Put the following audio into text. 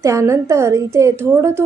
त्यानंतर इथे थोडं.